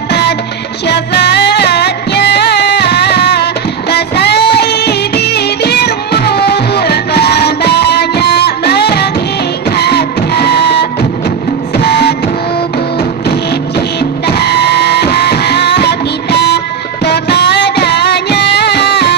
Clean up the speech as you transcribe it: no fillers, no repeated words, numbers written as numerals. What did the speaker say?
Syafaatnya. Basahi bibirmu, banyak mengingatnya. Satu bukti cinta kita kepadanya.